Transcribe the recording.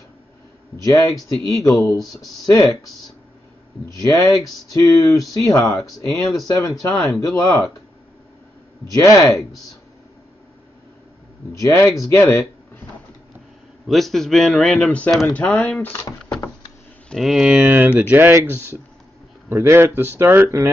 Jags to Eagles, 6. Jags to Seahawks, and the 7th time. Good luck. Jags. Jags get it. List has been random 7 times. And the Jags were there at the start, and